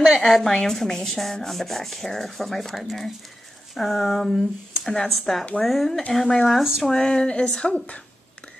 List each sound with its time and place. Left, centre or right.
0.3 s speech: centre
6.9 s speech: centre; by 8.0 s left